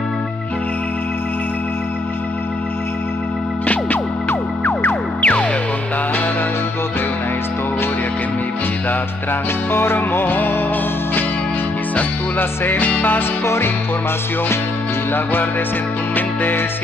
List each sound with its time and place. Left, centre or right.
3.6 s music: left
5.2 s music: left
9.7 s music: left
12.4 s music: left
16.2 s music: left